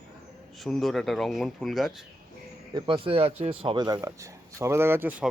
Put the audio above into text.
সুন্দর একটা রঙ্গন ফুল গাছ। এপাশে আছে সবেদা গাছ। সবেদা গাছের।